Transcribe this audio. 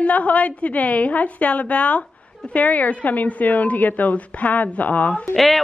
In the hood today. Hi, Stellabelle. The farrier's coming soon to get those pads off. It